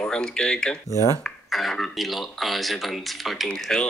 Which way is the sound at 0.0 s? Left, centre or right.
Centre.